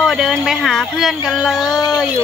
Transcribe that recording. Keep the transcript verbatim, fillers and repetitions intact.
เดินไปหาเพื่อนกันเลยอยู่